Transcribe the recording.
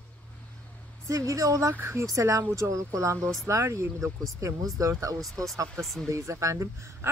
Sevgili Oğlak, yükselen burcu Oğlak olan dostlar, 29 Temmuz 4 Ağustos haftasındayız efendim.